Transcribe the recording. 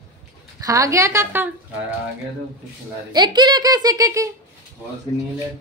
खा गया काका? खाना आ गया तो उसको खिला रही। एक ही लेके सिक्के की। और कितनी ले?